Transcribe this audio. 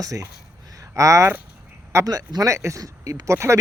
আছে। আর আপনার মানে কথাটা।